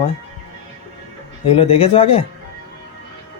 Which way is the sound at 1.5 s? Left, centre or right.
Left.